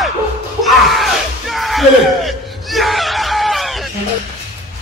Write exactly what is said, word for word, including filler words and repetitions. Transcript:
Ah! Kí lélẹ̀?